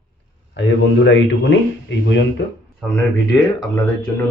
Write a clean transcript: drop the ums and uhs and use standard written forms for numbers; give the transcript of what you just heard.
আজকে বন্ধুরা এইটুকুনি, এই পর্যন্ত। সামনের ভিডিওয়ে আপনাদের জন্য।